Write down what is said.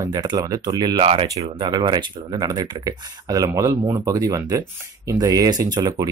இந்த இடத்துல வந்து தொல்லியல் ஆராய்ச்சிகள் வந்து அகழ்வாராய்ச்சிகள் வந்து நடந்துகிட்டு இருக்கு. அதில் முதல் 3 பகுதி வந்து இந்த ஏஎஸ்ஐன்னு சொல்லக்கூடிய.